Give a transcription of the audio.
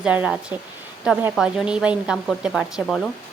ইউজাররা আছে। তবে হ্যাঁ, কয়জনেই বা ইনকাম করতে পারছে বলো?